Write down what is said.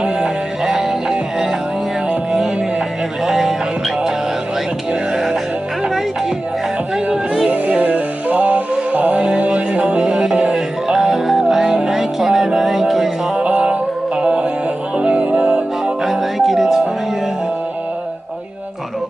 I like it. I like it. I like it. I like it. I like it. I like it. I like it. It's fire. Hold on.